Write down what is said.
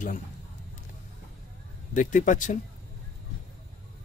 দেখতেই পাচ্ছেন।